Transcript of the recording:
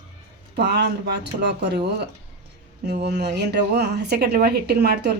ಭಾಳ ಅಂದ್ರೆ ಭಾಳ ಚಲೋ ಆಕಾವ್ರಿ ಇವು. ನೀವು ಏನ್ರಿ ಅವು ಹಸಿ ಕಡ್ಲೆ ಭಾಳ ಹಿಟ್ಟಿನ ಮಾಡ್ತೀವಲ್ಲ.